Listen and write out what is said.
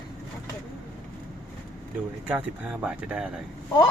ดูไอ้95 บาทจะได้อะไร โอ้